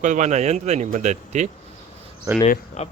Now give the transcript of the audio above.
કરવાના યંત્રની મદદથી અને.